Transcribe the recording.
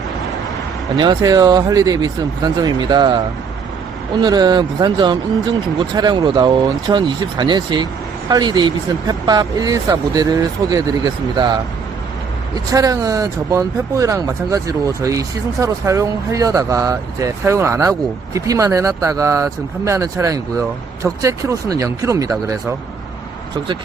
안녕하세요. 할리데이비슨 부산점입니다. 오늘은 부산점 인증 중고 차량으로 나온 2024년식 할리데이비슨 팻밥 114 모델을 소개해드리겠습니다. 이 차량은 저번 팻보이랑 마찬가지로 저희 시승차로 사용하려다가 이제 사용을 안하고 DP만 해놨다가 지금 판매하는 차량이고요. 적재 키로수는 0km입니다. 그래서 적재